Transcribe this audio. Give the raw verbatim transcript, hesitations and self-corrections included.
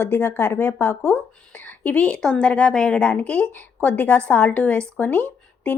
కొద్దిగా కరివేపాకు, ఇవి తొందరగా వేగడానికి కొద్దిగా సాల్ట్ వేసుకొని. దీన్ని.